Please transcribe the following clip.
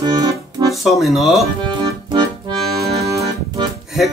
Sol menor, Ré.